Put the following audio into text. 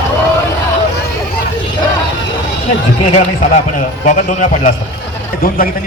नाही, झुकेगा नाही साला. आपण गॉगल दोन वेळा पडला असता. दोन जागी त्यांनी.